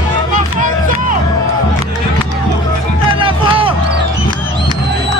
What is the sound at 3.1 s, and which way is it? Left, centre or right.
Music, centre.